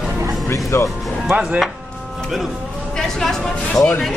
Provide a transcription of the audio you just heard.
ריגדול. מה זה? זה 330.